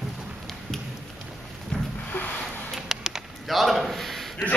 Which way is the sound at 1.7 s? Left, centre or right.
Left.